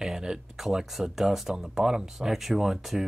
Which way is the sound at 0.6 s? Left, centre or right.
Centre.